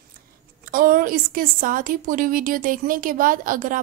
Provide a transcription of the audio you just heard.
और इसके साथ ही पूरी वीडियो देखने के बाद अगर आप।